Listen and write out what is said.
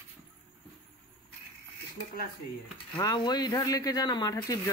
इसमें प्लस ही है। हाँ वही इधर लेके जाना, माथा चिप।